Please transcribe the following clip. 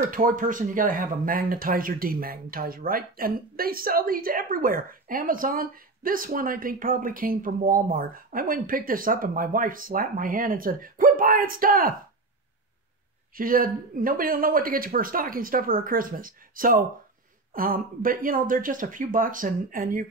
A toy person, you got to have a magnetizer, demagnetizer, right? And they sell these everywhere. Amazon. This one, I think, probably came from Walmart. I went and picked this up, and my wife slapped my hand and said, "Quit buying stuff." She said, "Nobody will know what to get you for a stocking stuffer or Christmas." So, but, you know, they're just a few bucks, and you